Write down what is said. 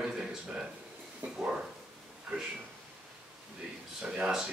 Everything is meant for Krishna. The sannyasi.